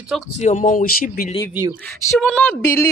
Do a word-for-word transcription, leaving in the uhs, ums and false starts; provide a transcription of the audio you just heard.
Talk to your mom, will she believe you? She will not believe.